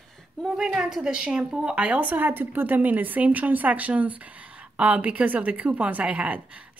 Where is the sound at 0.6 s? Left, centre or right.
Centre.